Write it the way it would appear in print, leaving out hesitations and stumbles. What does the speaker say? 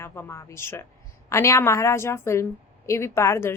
બનાવવામાં આવી છે અને આ મહારાજા ફિલ્મ એવી પારદર્શક.